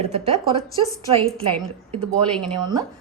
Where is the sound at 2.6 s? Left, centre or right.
Centre.